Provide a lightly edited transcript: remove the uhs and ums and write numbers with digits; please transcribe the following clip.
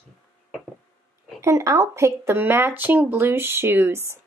And I'll pick the matching blue shoes.